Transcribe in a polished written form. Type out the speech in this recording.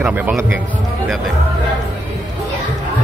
Rame banget, gengs. Lihat deh.